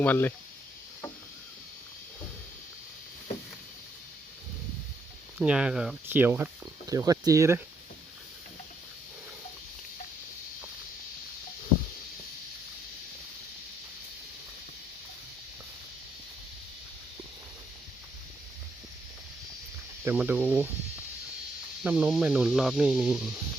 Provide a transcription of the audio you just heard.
วันเลย หญ้าก็เขียวครับ เขียวขจีเลย เดี๋ยวมาดู น้ำนมแม่หนุนรอบนี้นี่